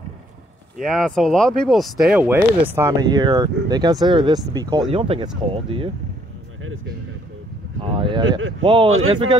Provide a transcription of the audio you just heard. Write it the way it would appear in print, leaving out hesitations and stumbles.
Yeah, so a lot of people stay away this time of year. They consider this to be cold. You don't think it's cold, do you? My head is getting kind of cold. Oh, yeah. Well, it's because